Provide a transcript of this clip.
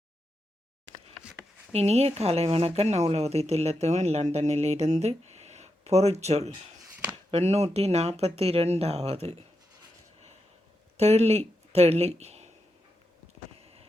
இனிய காலை வணக்கம். நகுலவதி தில்லைத்தேவன், லண்டனில் இருந்து. பொறிச்சொல் 842வது. தெளி தெளி.